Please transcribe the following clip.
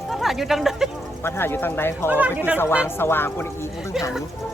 พระธาตุอยู่ตังใด พระธาตุอยู่ตังใด พอไปตี้สว่างสว่างปู้นอีก มันตึงหัน